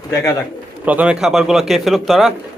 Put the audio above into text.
দেখা যাক, প্রথমে খাবারগুলো খেয়ে ফেলুক তারা।